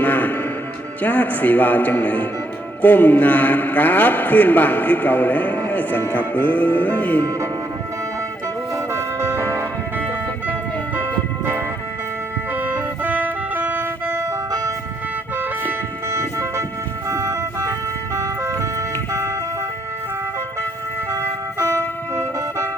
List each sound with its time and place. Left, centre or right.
0.0 s music: left
1.0 s a man's voice: left
8.7 s music: right
12.5 s music: right
14.3 s ice cream truck: right
16.0 s music: right
17.1 s ice cream truck: right
21.1 s music: right